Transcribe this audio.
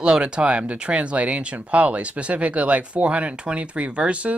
Load of time to translate ancient Pali, specifically like 423 verses.